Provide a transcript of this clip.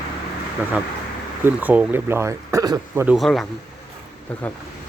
นะครับ ขึ้นโครงเรียบร้อย มาดูข้างหลัง นะครับ